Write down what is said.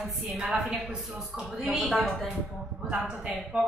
Insieme, alla fine questo è lo scopo dei video. Dopo tanto tempo. Dopo tanto tempo.